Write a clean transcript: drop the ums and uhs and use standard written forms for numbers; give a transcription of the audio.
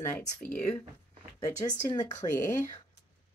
For you, but just in the clear.